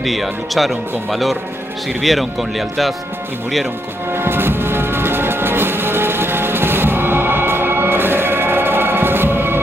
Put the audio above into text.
Día, lucharon con valor, sirvieron con lealtad y murieron con honor.